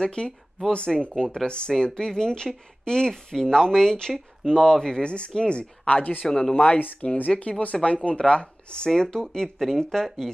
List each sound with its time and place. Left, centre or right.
0.0 s speech: left
5.0 s speech: left
6.2 s speech: centre
6.5 s speech: left; by 10.1 s centre